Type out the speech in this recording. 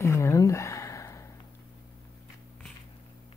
And